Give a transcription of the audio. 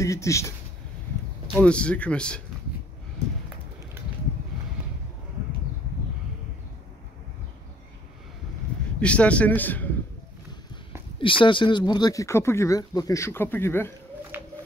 Gitti işte. Alın size kümes. İsterseniz buradaki kapı gibi, bakın şu kapı gibi.